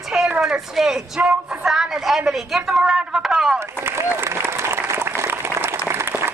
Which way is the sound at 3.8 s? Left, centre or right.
Right.